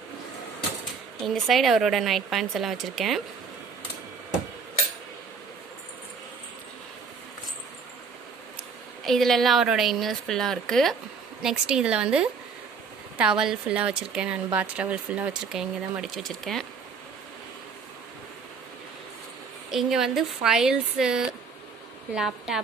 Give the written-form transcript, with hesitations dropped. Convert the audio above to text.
இந்த சைடு அவரோட night pants எல்லாம் வச்சுருக்கேன். இதிலெல்லாம் அவரோட இன்னர்ஸ் ஃபுல்லாக இருக்குது. நெக்ஸ்ட்டு இதில் வந்து டவல் ஃபுல்லாக வச்சுருக்கேன் நான். பாத் டவல் ஃபுல்லாக வச்சுருக்கேன். இங்கே தான் மடித்து வச்சுருக்கேன். இங்கே வந்து ஃபைல்ஸு, லேப்டாப்.